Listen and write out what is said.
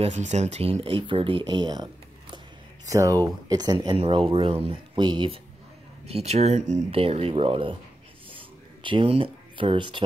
2017, 8:30 a.m. So, it's an enroll room. We've teacher Dairy Rhoda. June 1st,